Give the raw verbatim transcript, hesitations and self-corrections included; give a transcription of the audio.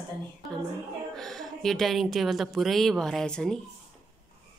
आमा, यो dining table त पुरै भराएछ नि।